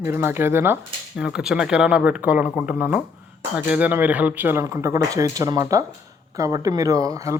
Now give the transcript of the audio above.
మీరు నాకు ఏదైనా, నేను ఒక చిన్న కిరాణా పెట్టుకోవాలనుకుంటున్నాను, నాకు ఏదైనా మీరు హెల్ప్ చేయాలనుకుంటే కూడా చేయొచ్చు అనమాట. కాబట్టి మీరు హెల్ప్.